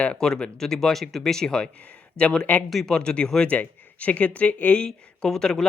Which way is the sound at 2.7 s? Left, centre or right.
Centre.